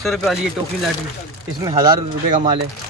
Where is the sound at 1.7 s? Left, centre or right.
Right.